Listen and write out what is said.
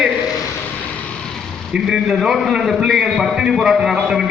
இன்று இந்த ரோட்டில் இந்த பிள்ளைகள் பட்டினி போராட்டம் நடத்த வேண்டிய.